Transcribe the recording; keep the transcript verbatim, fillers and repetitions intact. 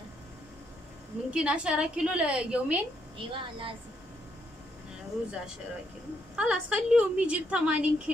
ممكن عشرة كيلو ليومين. أيوه لازم. رز عشرة كيلو خلاص خليهم يجيب ثمانين كيلو.